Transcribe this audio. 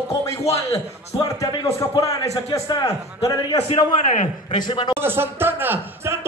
Come igual. Suerte, amigos caporales. Aquí está Ganadería Sirahuana. Reciban de Santana.